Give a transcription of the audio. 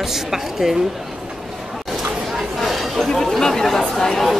Spachteln. Hier wird immer wieder was frei. Also.